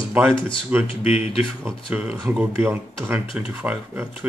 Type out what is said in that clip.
Byte, it's going to be difficult to go beyond 225.